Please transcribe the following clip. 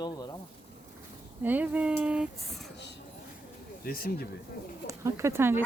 Yol var ama. Evet. Resim gibi. Hakikaten.